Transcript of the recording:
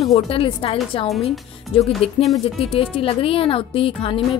Hotel style chowmein, जो कि दिखने में जितनी टेस्टी लग रही है ना, उतनी ही खाने में।